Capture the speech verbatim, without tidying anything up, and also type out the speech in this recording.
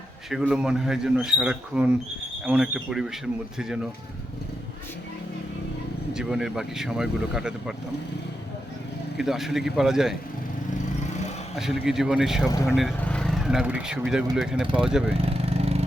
সেগুলো মনে হয় যেন সারাক্ষণ এমন একটা পরিবেশের মধ্যে যেন জীবনের বাকি সময়গুলো কাটাতে পারতাম। কিন্তু আসলে কি পারা যায়? আসলে কি জীবনের সব ধরনের নাগরিক সুবিধাগুলো এখানে পাওয়া যাবে?